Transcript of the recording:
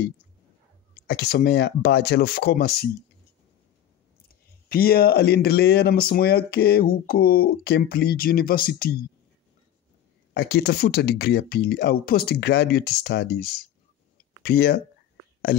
Akisomea Bachelor of Commerce. Pia aliendelea na masomo yake huko Cambridge University akitafuta digrii ya pili au postgraduate studies. Pia.